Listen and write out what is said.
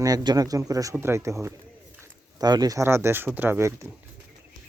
একজন একজন করে শুধরাইতে হবে, তাহলে সারা দেশ শুধরাবে একদিন।